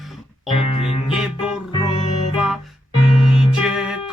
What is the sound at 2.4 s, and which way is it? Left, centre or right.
Music, centre.